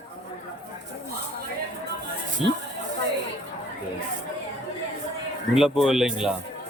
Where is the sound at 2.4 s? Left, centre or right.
Left.